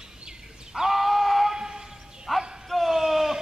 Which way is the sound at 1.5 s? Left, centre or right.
Centre.